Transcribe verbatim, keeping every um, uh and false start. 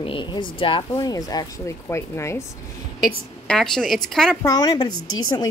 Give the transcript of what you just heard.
Me. His dappling is actually quite nice. It's actually, it's kind of prominent, but it's decently